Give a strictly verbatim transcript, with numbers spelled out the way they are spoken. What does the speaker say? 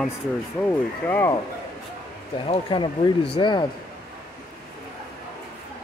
Monsters. Holy cow. What the hell kind of breed is that?